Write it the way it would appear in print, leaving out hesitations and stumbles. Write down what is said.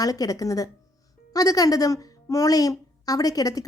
കിടക്കുന്നത്. അത് കണ്ടതും മോളെയും അവിടെ കിടത്തി.